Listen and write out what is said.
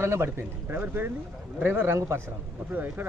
పడిపోయింది. డ్రైవర్ పేరుంది? డ్రైవర్ రంగు పరశురాం. ఇప్పుడు ఎక్కడ?